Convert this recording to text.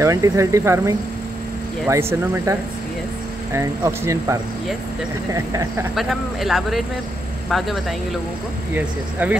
70-30 farming, Yes. Why Meta Yes. And oxygen park. Yes, definitely. But हम elaborate में बाद में बताएंगे लोगों को। यस, अभी।